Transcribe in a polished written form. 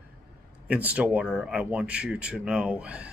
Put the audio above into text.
In Stillwater, I want you to know.